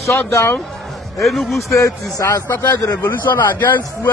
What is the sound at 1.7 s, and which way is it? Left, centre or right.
Speech, left.